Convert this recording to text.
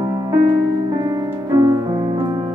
(no speech)